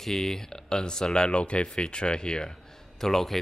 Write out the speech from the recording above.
Key and select Locate Feature here to locate.